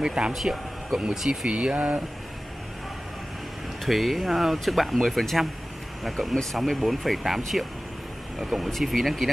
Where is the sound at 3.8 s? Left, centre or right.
Centre.